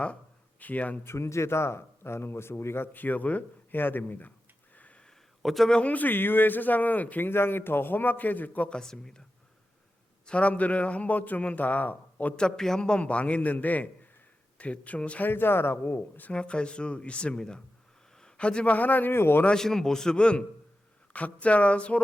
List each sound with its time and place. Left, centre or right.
0.6 s a man's voice: left
1.0 s a man's voice: left
5.4 s a man's voice: centre
5.8 s a man's voice: left
7.3 s a man's voice: left
8.7 s a man's voice: centre
10.2 s a man's voice: left
12.4 s a man's voice: centre
15.2 s a man's voice: left
16.3 s a man's voice: left
19.1 s a man's voice: left
19.5 s a man's voice: centre